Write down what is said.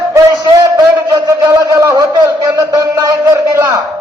पैसे दंड ज्याचं ज्याला ज्याला होतील त्यानं दंड नाही जर दिला.